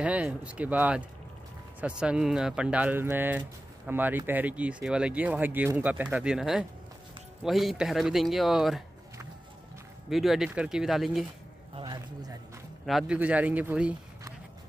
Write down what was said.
हैं। उसके बाद सत्संग पंडाल में हमारी पहरे की सेवा लगी है, वहाँ गेहूं का पहरा देना है, वही पहरा भी देंगे और वीडियो एडिट करके भी डालेंगे, रात भी गुजारेंगे पूरी।